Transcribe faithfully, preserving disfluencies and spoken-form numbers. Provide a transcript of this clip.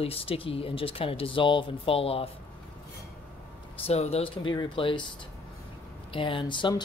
Sticky and just kind of dissolve and fall off. So those can be replaced. And sometimes